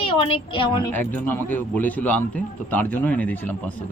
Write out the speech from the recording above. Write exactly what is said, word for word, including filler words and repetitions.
অনেক অনেক। একজন আমাকে বলেছিল আনতে, তো তার জন্য এনে দিয়েছিলাম পাঁচশো।